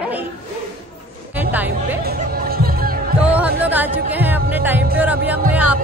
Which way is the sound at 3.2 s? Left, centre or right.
Centre.